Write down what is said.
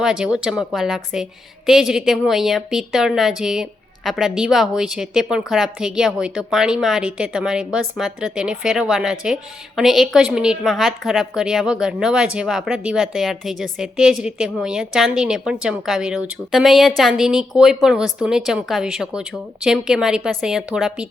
જેવો ચમકવા લાગશે. તે જ રીતે હું અહીંયા પિત્તળના જે આપણા દીવા હોય છે તે પણ ખરાબ થઈ ગયા હોય તો પાણીમાં આ રીતે તમારે બસ માત્ર તેને ફેરવવાના છે અને એક જ મિનિટમાં હાથ ખરાબ કર્યા વગર નવા જેવા આપણા દીવા તૈયાર થઈ જશે. તે જ રીતે હું અહીંયા ચાંદીને પણ ચમકાવી રહું છું. તમે અહીંયા ચાંદીની કોઈ પણ વસ્તુને ચમકાવી શકો છો. જેમ કે મારી પાસે અહીંયા થોડા